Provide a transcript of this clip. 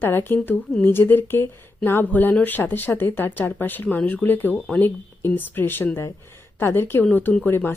তারা কিন্তু নিজেদেরকে না ভোলানোর সাথে সাথে তার চারপাশের মানুষগুলোকেও অনেক ইন্সপিরেশন দেয়, তাদেরকেও নতুন করে।